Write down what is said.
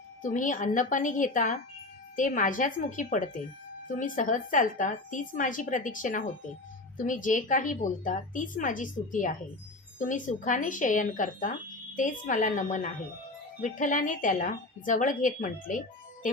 तुम्ही अन्नपाणी घेता ते माझ्याच मुखी पडते. तुम्ही सहज चालता तीच माझी प्रदक्षिणा होते. तुम्ही जे काही बोलता तीच माझी स्तुती आहे. तुम्ही सुखाने शयन करता तेच मला नमन आहे. विठ्ठलाने त्याला जवळ घेत म्हटले.